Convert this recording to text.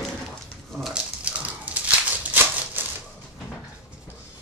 All right.